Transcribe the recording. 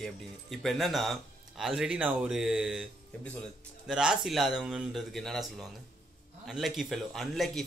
அப்படின்னு. இப்போ என்னன்னா, ஆல்ரெடி நான் ஒரு எப்படி சொல்றது, இந்த ராசி இல்லாதவங்கன்றதுக்கு என்னடா சொல்லுவாங்க, unlucky fellow, unlucky.